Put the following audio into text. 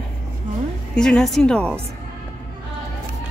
Huh? These are nesting dolls.